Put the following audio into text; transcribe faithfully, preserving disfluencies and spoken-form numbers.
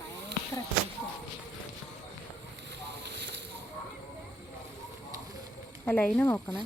Line നോക്കണേ.